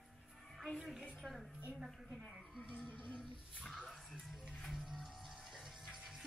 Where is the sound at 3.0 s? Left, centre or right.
Centre.